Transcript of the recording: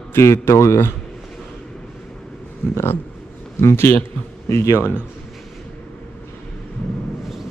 Территория. Да. Интересно сделано.